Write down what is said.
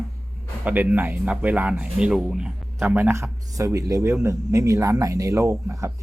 ประเด็นไหนนับเวลาไหนไม่รู้นะจำไว้นะครับ Service Level 1ไม่มีร้านไหนในโลกนะครับ